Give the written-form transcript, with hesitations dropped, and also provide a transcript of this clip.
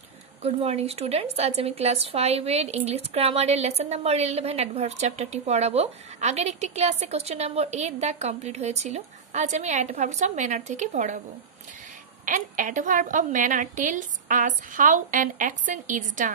Good morning students, আজ আমি class 5-এর English গ্রামারের lesson number 11 adverb চ্যাপ্টারটি পড়াবো। আগের একটি ক্লাসে কোশ্চেন নম্বর 8 দাগ কমপ্লিট হয়েছিল। আজ আমি adverbs of manner থেকে পড়াবো। An adverb of manner tells us how an action is done.